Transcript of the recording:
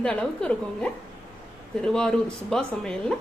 இந்த அளவுக்கு இருக்குங்க. திருவாரூர் சுபா சமையல்னா.